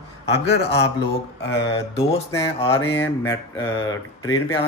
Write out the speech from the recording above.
अगर आप लोग दोस्त हैं, आ रहे हैं, ट्रेन पे आना।